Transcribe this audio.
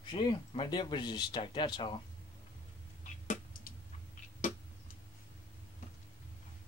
See? My dip was just stuck, that's all.